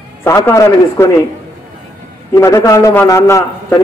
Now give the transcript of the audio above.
సహకారాన్ని తీసుకొని ఈ మధ్యకాలంలో మా నాన్న.